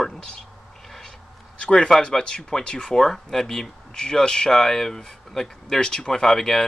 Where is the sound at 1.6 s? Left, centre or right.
Centre.